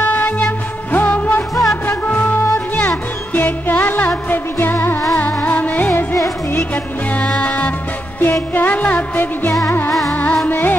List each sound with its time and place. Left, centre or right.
0.0 s music: left
1.5 s music: centre
1.9 s music: left
9.8 s music: centre
10.4 s music: left